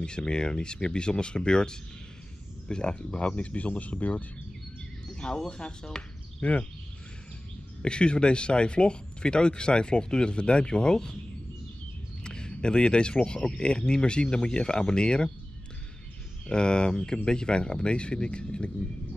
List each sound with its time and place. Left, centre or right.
0.0 s speech: left
5.1 s a sound: left
5.5 s speech: left
6.4 s speech: left
7.8 s speech: left
12.2 s speech: left
16.4 s speech: left